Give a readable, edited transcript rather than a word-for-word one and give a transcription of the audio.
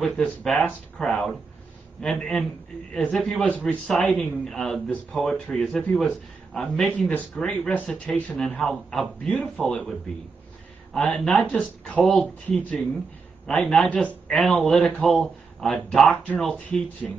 With this vast crowd, and as if he was reciting this poetry, as if he was making this great recitation, and how beautiful it would be. Not just cold teaching, right? Not just analytical, doctrinal teaching.